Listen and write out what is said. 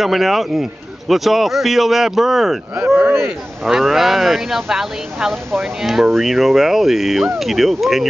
Coming out and let's all feel that burn. All right, Bernie. All right. I'm from Moreno Valley, California. Moreno Valley, okie doke. And